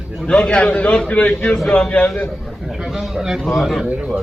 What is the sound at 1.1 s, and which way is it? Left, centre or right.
Speech, left.